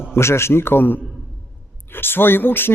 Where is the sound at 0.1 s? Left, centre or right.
Left.